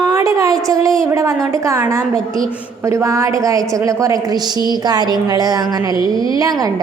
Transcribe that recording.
കാഴ്ചകൾ ഇവിടെ വന്നുകൊണ്ട് കാണാൻ പറ്റി. ഒരുപാട് കാഴ്ചകൾ, കുറേ കൃഷി കാര്യങ്ങൾ, അങ്ങനെ എല്ലാം കണ്ടു.